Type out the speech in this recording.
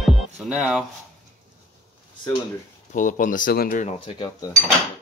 So now, cylinder. Pull up on the cylinder and I'll take out the.